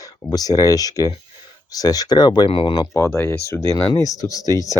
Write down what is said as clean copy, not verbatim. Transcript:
Об усі реєчки все шкрябаємо, воно падає сюди на низ, тут стоїть.